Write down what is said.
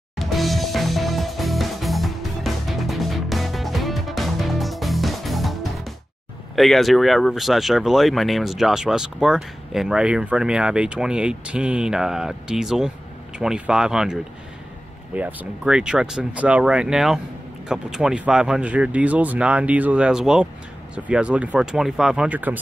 Hey guys, here we are at Riverside Chevrolet. My name is Joshua Escobar, and right here in front of me I have a 2018 diesel 2500. We have some great trucks in sale right now. A couple 2500 here diesels, non-diesels as well. So if you guys are looking for a 2500, come